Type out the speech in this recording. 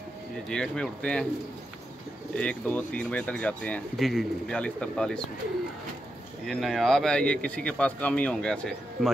ये जेठ में उठते हैं, 1, 2, 3 बजे तक जाते हैं। जी जी जी। 42-43 में। ये नायाब है, ये किसी के पास कम ही होंगे ऐसे।